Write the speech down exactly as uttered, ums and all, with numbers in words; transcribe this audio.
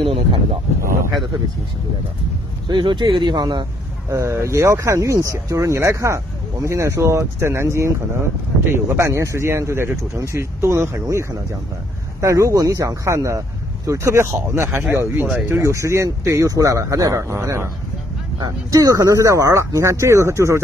都能看得到，拍的特别清晰，就在这儿。所以说这个地方呢，呃，也要看运气，就是你来看，我们现在说在南京，可能这有个半年时间，就在这主城区都能很容易看到江豚。但如果你想看的，就是特别好，那还是要有运气，就是有时间，对，又出来了，还在这儿，还在这儿。哎，这个可能是在玩了，你看这个就是。